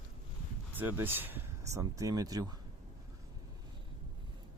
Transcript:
Це десь сантиметрів.